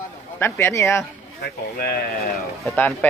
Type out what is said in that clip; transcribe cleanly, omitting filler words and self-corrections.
ตันเปลี่ยนนี่นะ ขายของแล้ว ตานแป